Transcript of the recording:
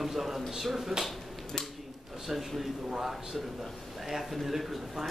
Comes out on the surface, making essentially the rocks that are the aphanitic or the fine